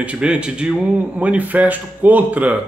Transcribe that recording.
De um manifesto contra